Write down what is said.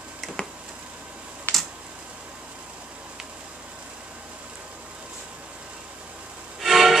(no speech)